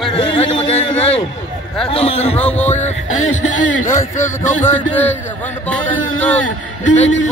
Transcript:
Played a heck of a game today. Hats off to the Road Warriors. Very physical, very big. They run the ball down your throat. They make you